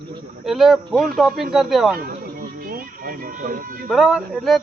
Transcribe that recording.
એટલે ફૂલ ટોપિંગ કરી દેવાનું, બરાબર? એટલે.